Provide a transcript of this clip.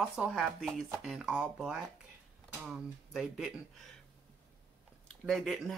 Also have these in all black. They didn't.